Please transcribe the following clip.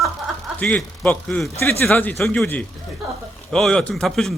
되게 막 그 찌릿찌릿하지, 전기오지. 야, 등 다 펴진다.